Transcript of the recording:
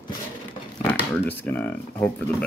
Alright, we're just gonna hope for the best.